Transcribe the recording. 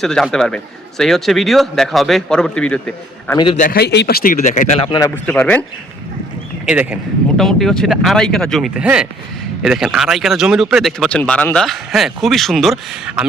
জানতে পারবেন। সো এই হচ্ছে ভিডিও, দেখা হবে পরবর্তী ভিডিওতে। আমি একটু দেখাই, এই পাশ থেকে একটু দেখাই, তাহলে আপনারা বুঝতে পারবেন। এই দেখেন মোটামুটি হচ্ছে এটা 2.5 কাঠা জমিতে। হ্যাঁ, এই দেখেন 2.5 কাঠা জমির উপরে দেখতে পাচ্ছেন বারান্দা। হ্যাঁ, খুবই সুন্দর। আমি